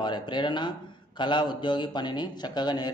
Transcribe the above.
ప్రేరణ కళ ఉద్యోగి పనిని చక్కగా.